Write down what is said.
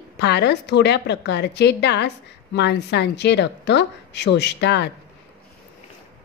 फारच थोड्या प्रकारचे डास माणसांचे रक्त शोषतात.